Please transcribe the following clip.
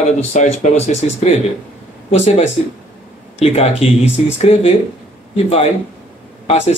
Do site para você se inscrever. Você vai clicar aqui em se inscrever e vai acessar.